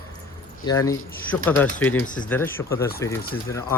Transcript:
Yani şu kadar söyleyeyim sizlere, şu kadar söyleyeyim sizlere.